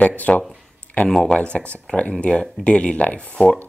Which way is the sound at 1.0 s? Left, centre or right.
Centre.